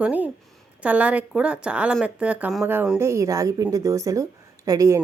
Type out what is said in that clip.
చల్లారకి కూడా చాలా మెత్తగా కమ్మగా ఉండే ఈ రాగిపిండి దోశలు రెడీ అండి.